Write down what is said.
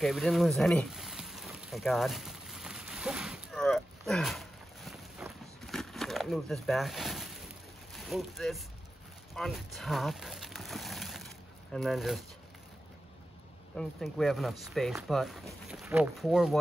Okay, we didn't lose any. Thank God. Move this back. Move this on top. And then just, I don't think we have enough space, but we'll pour what.